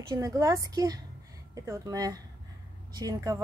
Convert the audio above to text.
Глазки. Это вот моя черенковая.